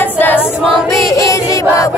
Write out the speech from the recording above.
Us won't be easy, but